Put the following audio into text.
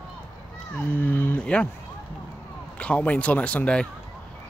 Yeah. Can't wait until next Sunday.